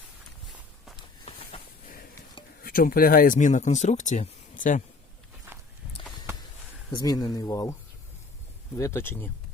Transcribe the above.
В чому полягає зміна конструкції? Це змінений вал, виточені.